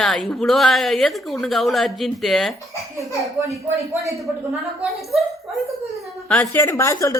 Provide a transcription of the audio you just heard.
இவ்வளோ எதுக்கு உனக்கு அவ்வளோ அர்ஜென்ட்டு? கோணி கோணி கோணி எடுத்து போட்டுக்கோ. நானா கோணி எடுத்து போட்டு வழுக்க போகுது நானா. ஆ சரி, பாய் சொல்கிறேன்.